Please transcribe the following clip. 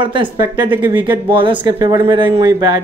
Expected है कि wicket bowlers के फेवर में रहेंगे, वहीं बैट।